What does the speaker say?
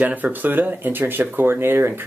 Jennifer Pluta, Internship Coordinator and